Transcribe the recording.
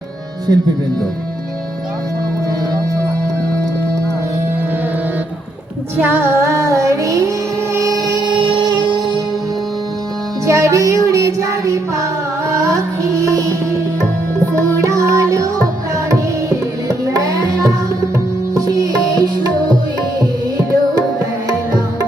শিল্পীবৃন্দ। যারে যারে উড়ে যারে পাখি, ফুরালো প্রাণের বেলা, শেষ হইল বেলা।